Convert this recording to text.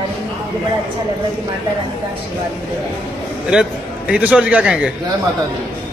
मुझे बड़ा अच्छा लग रहा है कि माता रानी का आशीर्वाद मिलेगा। हितेश्वर जी क्या कहेंगे? जय माता दी।